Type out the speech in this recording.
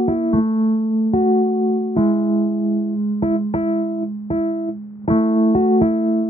(no speech)